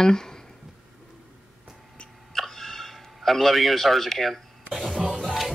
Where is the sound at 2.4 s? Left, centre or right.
Centre.